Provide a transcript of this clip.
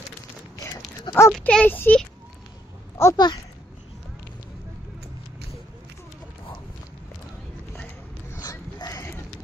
Oh putain, ici. Opa.